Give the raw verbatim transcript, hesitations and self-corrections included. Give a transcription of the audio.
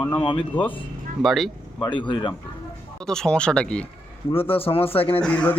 আমার নাম অমিত ঘোষ। বাড়ি? বাড়ি হরিরামপুর। তো সমস্যাটা কি? মূলত সমস্যা এখানে দীর্ঘদিন।